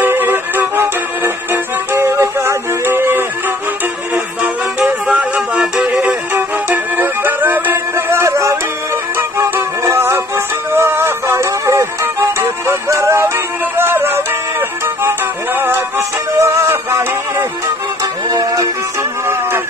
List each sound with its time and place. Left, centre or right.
0.0 s music: right
4.1 s music: right
7.9 s music: right
16.3 s music: right
18.3 s music: right